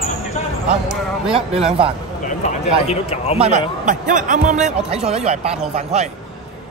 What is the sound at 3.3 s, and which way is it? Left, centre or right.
Speech, centre.